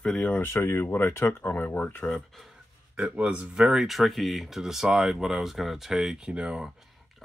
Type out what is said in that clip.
Video and show you what I took on my work trip. It was very tricky to decide what I was going to take. You know,